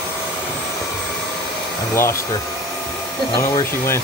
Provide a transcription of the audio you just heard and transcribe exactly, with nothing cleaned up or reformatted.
I've lost her. I don't know where she went.